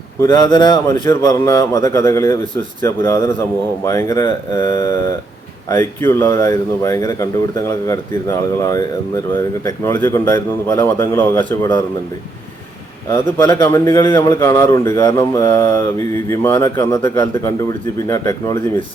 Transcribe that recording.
പുരാതന മനുഷ്യർ പറഞ്ഞ മതകഥകളെ വിശ്വസിച്ച പുരാതന സമൂഹം ഭയങ്കര ഐക്യമുള്ളവരായിരുന്നു, ഭയങ്കര കണ്ടുപിടുത്തങ്ങളൊക്കെ കടത്തിയിരുന്ന ആളുകളാണ് എന്ന്, ഭയങ്കര ടെക്നോളജിയൊക്കെ ഉണ്ടായിരുന്നു എന്ന് പല മതങ്ങളും അവകാശപ്പെടാറുണ്ട്. അത് പല കമൻറ്റുകളിൽ നമ്മൾ കാണാറുണ്ട്. കാരണം വിമാനമൊക്കെ അന്നത്തെ കാലത്ത് കണ്ടുപിടിച്ച് പിന്നെ ആ ടെക്നോളജി.